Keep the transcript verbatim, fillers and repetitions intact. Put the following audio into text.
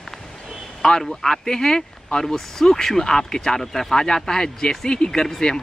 और वो आते हैं और वो सूक्ष्म आपके चारों तरफ आ जाता है। जैसे ही गर्भ से हम।